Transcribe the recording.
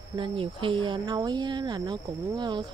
Nên nhiều khi nói là nó cũng.